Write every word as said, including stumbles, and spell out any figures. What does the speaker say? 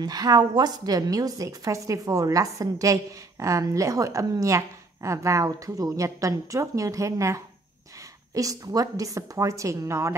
How was the music festival last Sunday? À, lễ hội âm nhạc à, vào thứ chủ nhật tuần trước như thế nào? It was disappointing. Nó.